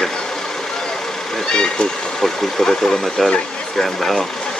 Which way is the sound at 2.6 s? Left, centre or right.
Centre.